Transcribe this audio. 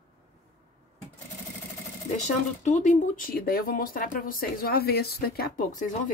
Deixando tudo embutido. Aí eu vou mostrar pra vocês o avesso daqui a pouco, vocês vão ver.